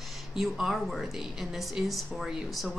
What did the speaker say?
You are worthy, and this is for you. So